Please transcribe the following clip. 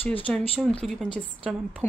Jest dżemem wiśniowym, drugi będzie z dżemem.